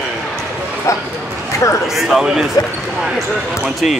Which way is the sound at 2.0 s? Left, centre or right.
Centre.